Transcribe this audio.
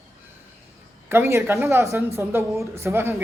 கவிஞர் கண்ணதாசன் சொந்த ஊர் சிவகங்கை.